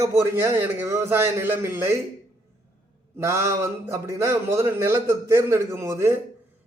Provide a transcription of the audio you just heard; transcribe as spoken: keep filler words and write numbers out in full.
போகிறீங்க, எனக்கு விவசாய நிலம் இல்லை, நான் வந்து அப்படின்னா முதல்ல நிலத்தை தேர்ந்தெடுக்கும் போது.